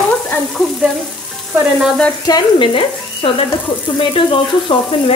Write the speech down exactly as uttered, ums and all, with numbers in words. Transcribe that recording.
And cook them for another ten minutes so that the tomatoes also soften well.